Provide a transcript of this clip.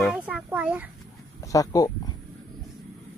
Saku ayah. Saku.